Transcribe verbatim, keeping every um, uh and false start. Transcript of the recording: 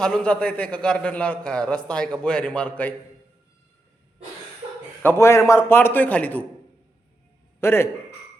खालून जाता येते का गार्डनला? का रस्ता आहे का भुयारी मार्ग काय? का भुयारी मार्ग पाडतोय खाली तू? अरे.